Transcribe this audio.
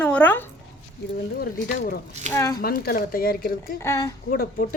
உரம்? இது வந்து ஒரு திட உரம். மண் கலவை தயாரிக்கிறதுக்கு கூட போட்டு.